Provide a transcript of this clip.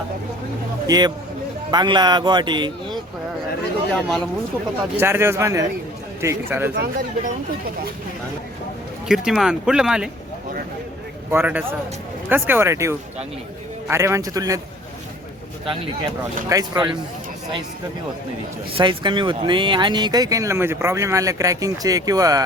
ये बांगला, गुवाहाटी. क्या मालूम, उनको पता. 4 दिवस बंद आहे ना? ठीक आहे, चालेल चालेल. दुकानदारी बेटा, उनको ही पता. कीर्तिमान कुठला माल आहे? कोराट्याचा. कसं काय व्हरायटी हो? चांगली. आर्यमानच्या तुलनेत? चांगली, काय प्रॉब्लेम? काहीच प्रॉब्लेम. साईज कमी होत नाही तिची. साईज कमी होत नाही आणि काही काहींना म्हणजे प्रॉब्लेम आला क्रॅकिंगचे किंवा.